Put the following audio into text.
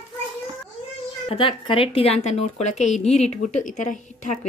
ಅದ ಕರೆಕ್ಟ್ ಇದೆ ಅಂತ ನೋಡ್ಕೊಳ್ಳೋಕ್ಕೆ ಈ ನೀರು ಇಟ್ಬಿಟ್ಟು ಈ ಥರ ಹಿಟ್ಟು ಹಾಕಬೇಕು.